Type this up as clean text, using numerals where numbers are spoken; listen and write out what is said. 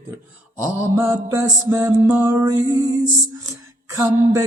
All my best memories come back.